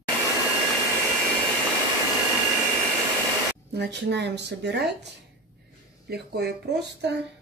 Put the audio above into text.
Начинаем собирать. Легко и просто.